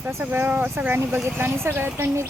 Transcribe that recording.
तर सगळं सगळ्यांनी बघितलं आणि सगळ्या त्यांनी.